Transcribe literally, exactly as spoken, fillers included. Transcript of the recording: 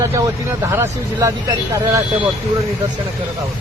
वतीनं धाराशिव जिल्हाधिकारी कार्यालयासमोर तीव्र निदर्शनं करत आहोत.